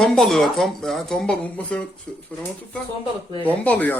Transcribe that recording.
Ton balığı, yani ton balığı unutma söylemeyi unuttuk da. Ton balıklı. Ton balığı yani.